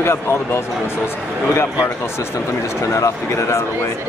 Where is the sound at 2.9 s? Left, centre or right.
Left.